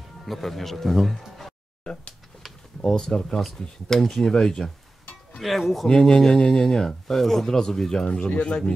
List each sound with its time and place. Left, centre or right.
0.2 s speech: centre
2.8 s speech: centre
5.4 s speech: centre
5.9 s speech: centre
8.3 s speech: left